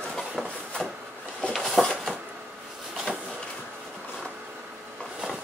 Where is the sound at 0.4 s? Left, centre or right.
Centre.